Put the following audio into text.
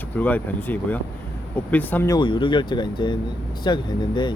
불가의 변수이고요. 오피스 365 유료 결제가 이제 시작이 됐는데.